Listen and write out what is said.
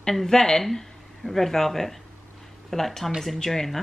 And then red velvet. I feel like Tom is enjoying that.